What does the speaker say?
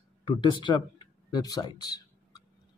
to disrupt websites.